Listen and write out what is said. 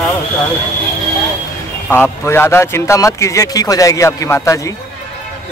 आप ज़्यादा चिंता मत कीजिए, ठीक हो जाएगी आपकी माता जी।